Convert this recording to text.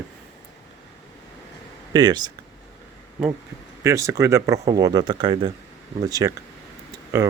Персик. Ну, персику йде прохолода така йде на чек.